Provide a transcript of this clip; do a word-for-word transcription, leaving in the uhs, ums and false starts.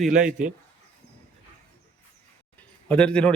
ಇಲ್ಲ ಐತಿ. ಅದೇ ರೀತಿ ನೋಡಿ.